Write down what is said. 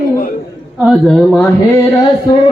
आज माहेर.